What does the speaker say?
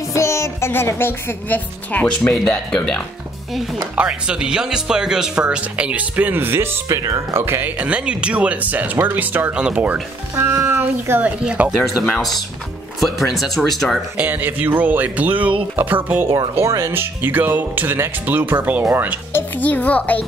In, and then it makes it this track. Which made that go down. Mm-hmm. All right, so the youngest player goes first, and you spin this spinner, okay? And then you do what it says. Where do we start on the board? You go right here. Oh, there's the mouse footprints. That's where we start. And if you roll a blue, a purple, or an orange, you go to the next blue, purple, or orange. If you roll a